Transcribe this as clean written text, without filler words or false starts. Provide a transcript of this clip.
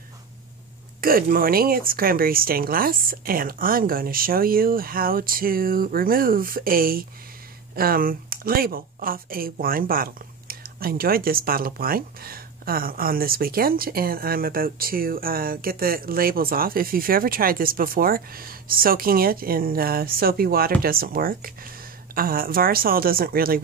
Good morning, it's Cranberry Stained Glass, and I'm going to show you how to remove a label off a wine bottle. I enjoyed this bottle of wine on this weekend, and I'm about to get the labels off. If you've ever tried this before, soaking it in soapy water doesn't work. Varsol doesn't really